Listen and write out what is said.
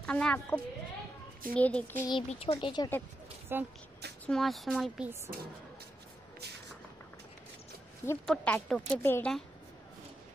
अब मैं आपको ये देखिए, ये भी छोटे छोटे पीस हैं, small small piece. ये पोटैटो के पेड़ हैं।